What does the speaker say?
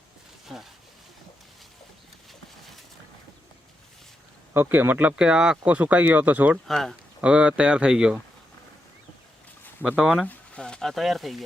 હા. ઓકે, મતલબ કે આ આખો સુકાઈ ગયો હતો છોડ? હા. હવે તૈયાર થઈ ગયો. બતાવો ને. હા, આ તૈયાર થઈ ગયો.